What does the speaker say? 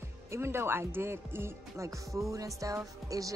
Even though I did eat like food and stuff,